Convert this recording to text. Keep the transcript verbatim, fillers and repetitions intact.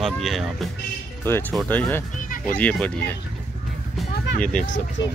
भी है यहाँ पे। तो ये छोटा ही है और ये बड़ी है, ये देख सकता हूँ।